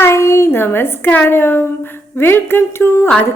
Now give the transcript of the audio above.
Hi, നമസ്കാരം. Welcome to.